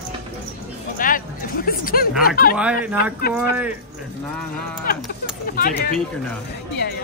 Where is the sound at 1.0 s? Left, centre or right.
Left.